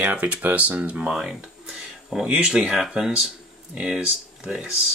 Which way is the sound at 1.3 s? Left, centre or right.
Centre.